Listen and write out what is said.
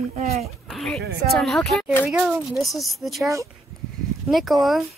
Alright. Alright, so unhook him. Here we go. This is the trout. Nicola.